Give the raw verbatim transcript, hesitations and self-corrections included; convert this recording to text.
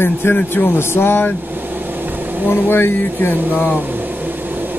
Intended to on the side. One way you can um,